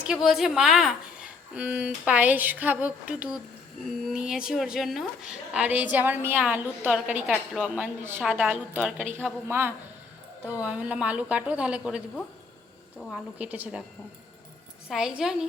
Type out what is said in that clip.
আজকে বলছে মা পায়েস খাবো, একটু দুধ নিয়েছি ওর জন্য। আর এই যে আমার মেয়ে আলুর তরকারি কাটলো, মানে সাদা আলুর তরকারি খাবো মা। তো আমি বললাম আলু কাটো তাহলে করে দিব। তো আলু কেটেছে, দেখো সাইজ হয়নি।